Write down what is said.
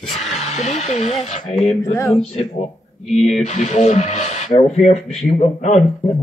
Good evening, yes. Hello?